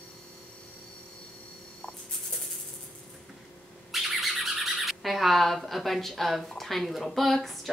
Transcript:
I have a bunch of tiny little books.